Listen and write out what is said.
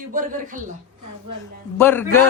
Burger खाल्ला. Burger.